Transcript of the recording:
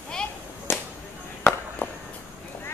Hết.